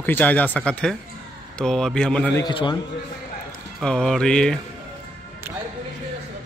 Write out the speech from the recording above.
खिंचाया जा सकत है, तो अभी हमन नहीं खिंचवान। और ये।